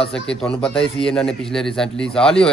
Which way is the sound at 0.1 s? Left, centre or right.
Centre.